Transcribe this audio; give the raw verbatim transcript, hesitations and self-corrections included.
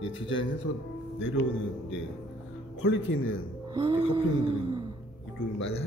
디자인해서 내려오는 이제 퀄리티 있는 이제 커플링들이 좀 많이.